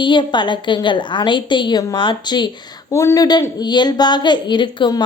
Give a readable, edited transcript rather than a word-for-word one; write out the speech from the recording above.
தீய பழக்கங்கள் அனைத்தையும் மாற்றி உன்னுடன் இயல்பாக இருக்கும்.